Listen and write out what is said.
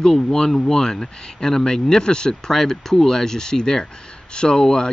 Eagle 1-1, and a magnificent private pool, as you see there. So